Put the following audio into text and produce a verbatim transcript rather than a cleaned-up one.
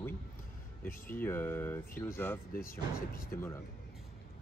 Et je suis euh, philosophe des sciences, épistémologue.